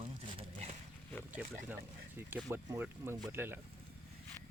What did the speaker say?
เริ่มเก็บแล้วพี่น้องสิเก็บเบิดหมดเมืองเบิดเลยล่ะ